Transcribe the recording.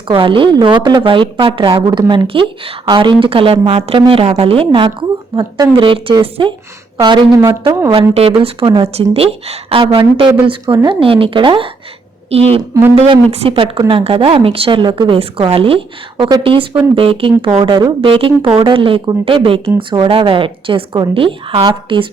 చేసుకోవాలి. లోపల white part రాకూడదు, మనకి ఆరెంజ్ కలర్ మాత్రమే రావాలి. నాకు మొత్తం గ్రేట్ చేస్తే ఆరెంజ్ మొత్తం 1 టేబుల్ స్పూన్ వచ్చింది. ఆ 1 టేబుల్ స్పూన్ నేను ఇక్కడ ఈ ముందుగా మిక్సీ పట్టుకున్నాం కదా, ఆ మిక్చర్లోకి వేసుకోవాలి. 1 tea spoon baking powder. Baking powder లేకుంటే baking soda add చేసుకోండి. Half tea